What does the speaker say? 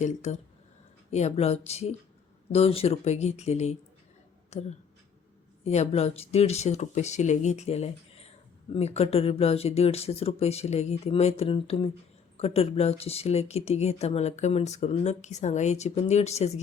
तर या ब्लाऊजची 200 रुपये घेतलेले. तर या ब्लाऊजची 150 रुपये शिलाई घेतलेलं आहे. मी कटोरी ब्लाऊजची 150च रुपये शिलाई घेते. मैत्रीण, तुम्ही कटोरी ब्लाऊजची शिलाई किती घेता मला कमेंट्स करून नक्की सांगा. याची पण 150च.